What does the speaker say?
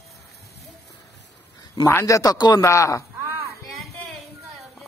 మాంజా తక్కువ ఉందా?